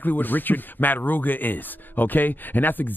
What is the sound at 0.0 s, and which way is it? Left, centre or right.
Speech, left.